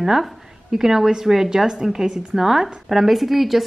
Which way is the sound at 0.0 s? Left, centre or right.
Centre.